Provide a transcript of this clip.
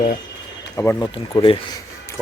আবার নতুন করে।